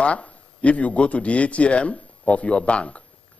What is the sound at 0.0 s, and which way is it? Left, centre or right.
A man's voice, left.